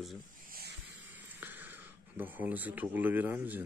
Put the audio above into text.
Xudo xohlasa to'g'irlab beramiz endi.